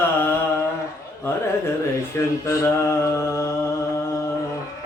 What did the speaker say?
Hara Hara Sankara.